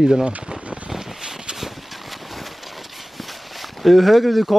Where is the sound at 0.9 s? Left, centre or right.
Right.